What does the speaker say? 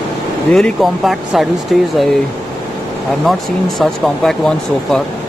Really compact saddle stays. I have not seen such compact ones so far.